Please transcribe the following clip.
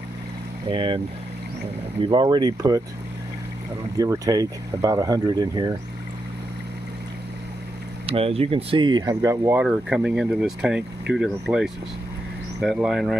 And we've already put, give or take, about 100 in here. As you can see, I've got water coming into this tank two different places. That line right